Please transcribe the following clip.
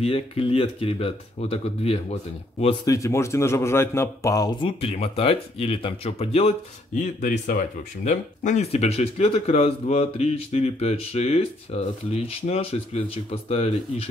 Две клетки, ребят. Вот так вот две, вот они. Вот, смотрите, можете нажать на паузу, перемотать или там что поделать и дорисовать, в общем, да? На низ теперь 6 клеток. Раз, два, три, четыре, пять, шесть. Отлично. 6 клеточек поставили и